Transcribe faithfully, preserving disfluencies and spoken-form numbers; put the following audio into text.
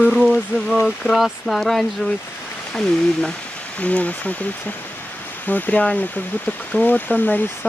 Розово, красно-оранжевый. А не видно. Небо, смотрите. Вот реально, как будто кто-то нарисовал.